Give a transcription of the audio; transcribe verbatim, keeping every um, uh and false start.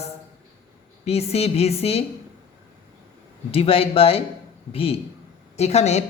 P C V C divide by V. এখানে।